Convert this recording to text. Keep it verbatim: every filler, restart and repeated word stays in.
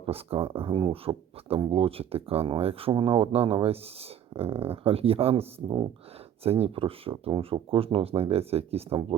Ну, щоб там блочити кану. А якщо вона одна на весь е, альянс, ну, це ні про що. Тому що в кожного знайдеться якийсь там.